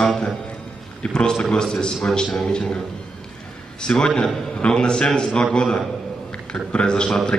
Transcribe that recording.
И просто гости сегодняшнего митинга. Сегодня ровно 72 года, как произошла трагедия.